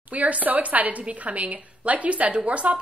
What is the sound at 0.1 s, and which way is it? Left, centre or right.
A woman's voice, right.